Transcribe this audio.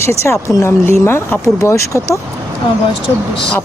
এসেছে। আপুর নাম লিমা। আপুর বয়স কত? আমার বয়স 24।